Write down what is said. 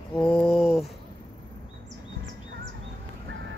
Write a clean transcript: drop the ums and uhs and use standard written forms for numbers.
Oh.